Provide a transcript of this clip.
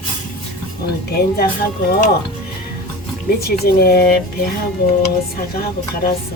오늘 된장하고 며칠 전에 배하고 사과하고 갈아서.